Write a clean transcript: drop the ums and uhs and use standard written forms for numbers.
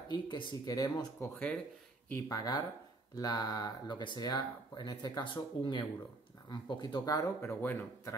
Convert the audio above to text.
Y que si queremos coger y pagar lo que sea, en este caso, 1 euro. Un poquito caro, pero bueno,